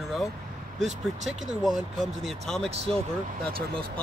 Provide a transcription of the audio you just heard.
In a row. This particular one comes in the atomic silver. That's our most